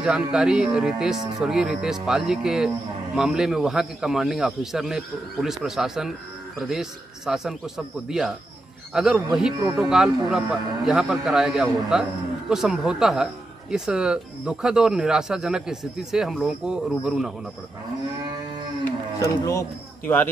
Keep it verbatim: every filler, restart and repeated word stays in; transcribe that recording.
जानकारी रितेश स्वर्गीय रितेश पाल जी के मामले में वहाँ के कमांडिंग ऑफिसर ने पुलिस प्रशासन, प्रदेश शासन को सबको दिया। अगर वही प्रोटोकॉल पूरा यहाँ पर कराया गया होता तो संभवतः इस दुखद और निराशाजनक स्थिति से हम लोगों को रूबरू न होना पड़ता। संलोक तिवारी।